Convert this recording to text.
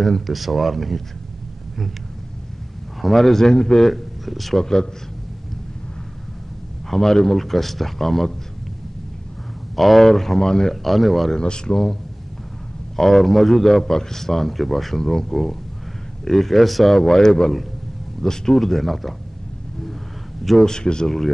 ज़हन पे सवार नहीं थे। हमारे जहन पे इस वक्त हमारे मुल्क का इस्तेहकामत और हमारे आने वाले नस्लों और मौजूदा पाकिस्तान के बाशिंदों को एक ऐसा वायबल दस्तूर देना था जो उसके ज़रूरियात।